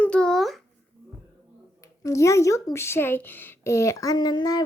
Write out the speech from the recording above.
Oldu? Ya yok bir şey. Annemler.